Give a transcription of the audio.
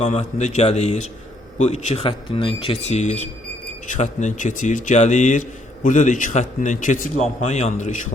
İstiqamətində gəlir. Bu iki xəttindən keçir. İki xəttindən keçir, gəlir. Burada da iki xəttindən keçir, lampanı yandırır.